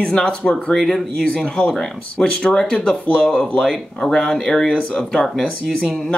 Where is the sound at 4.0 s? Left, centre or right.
Centre.